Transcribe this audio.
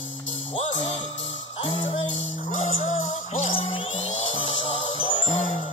Kwazii, activate Creature Report.